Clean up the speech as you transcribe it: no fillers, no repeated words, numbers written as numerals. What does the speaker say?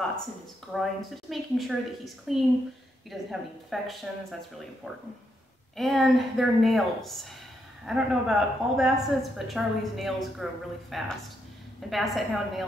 In his groin, so just making sure that he's clean, he doesn't have any infections, that's really important. And their nails. I don't know about all Bassets, but Charlie's nails grow really fast. And Basset Hound nails